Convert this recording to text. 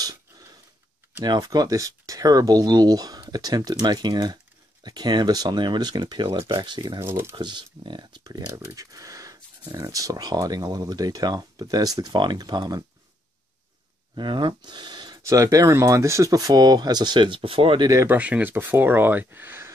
Now I've got this terrible little attempt at making a canvas on there, and we're just going to peel that back so you can have a look, because yeah, it's pretty average and it's sort of hiding a lot of the detail. But there's the fighting compartment. All right. So bear in mind, this is before, as I said, it's before I did airbrushing, it's before I